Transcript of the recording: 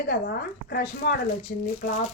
కదా, crush model వచ్చింది cloth.